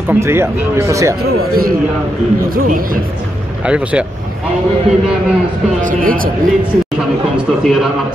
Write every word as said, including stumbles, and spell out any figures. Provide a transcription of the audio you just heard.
Kom trea. Vi får se. Jag tror jag. Ja, vi får se. Ser det ut så? Kan vi konstatera att.